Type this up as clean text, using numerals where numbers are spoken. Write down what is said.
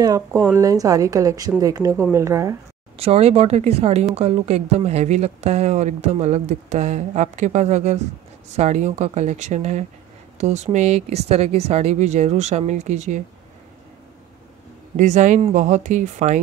आपको online sari collection देखने को मिल रहा है। चौड़े बॉर्डर की साड़ियों का लुक एकदम हैवी लगता है और एकदम अलग दिखता है। आपके पास अगर साड़ियों का कलेक्शन है तो उसमें एक इस तरह की साड़ी भी ज़रूर शामिल कीजिए। डिज़ाइन बहुत ही फाइन।